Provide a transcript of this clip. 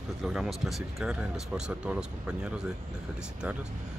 Pues logramos clasificar, el esfuerzo de todos los compañeros de felicitarlos.